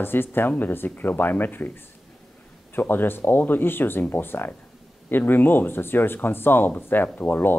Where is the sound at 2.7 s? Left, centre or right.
Left.